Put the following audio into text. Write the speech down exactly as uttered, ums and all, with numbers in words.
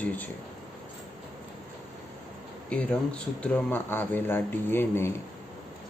જે છે એ રંગસૂત્રમાં આવેલા ડીએનએ.